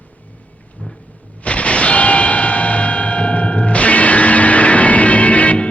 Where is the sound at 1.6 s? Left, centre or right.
Left.